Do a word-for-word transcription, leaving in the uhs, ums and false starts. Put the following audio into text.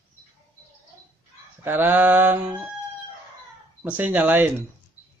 Sekarang mesin nyalain.